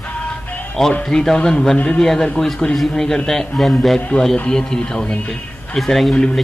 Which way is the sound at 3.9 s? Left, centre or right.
Centre.